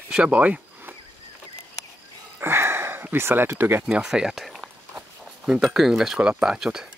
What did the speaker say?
Se baj, vissza lehet ütögetni a fejet, mint a könyves kalapácsot.